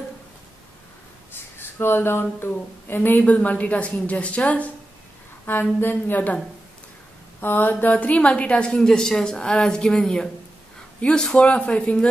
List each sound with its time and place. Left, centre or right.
1.3 s a sound: left
2.4 s a woman's voice: left
7.3 s mantra: left
7.8 s a woman's voice: left